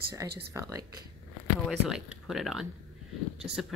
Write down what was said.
I just felt like I always like to put it on, just to put